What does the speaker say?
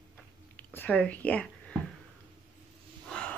So yeah.